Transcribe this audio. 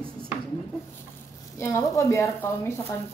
Sisirin gitu. Ya nggak apa-apa, biar kalau misalkan.